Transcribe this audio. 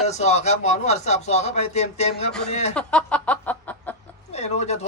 อศอกครับหมอนวดสับศอกเข้าไปเต็มๆครับวันนี้ ไม่รู้จะท